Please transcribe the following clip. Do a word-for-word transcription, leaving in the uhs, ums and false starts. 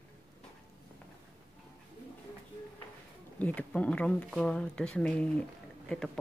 Dito pong room ko. Ito sa may, ito po.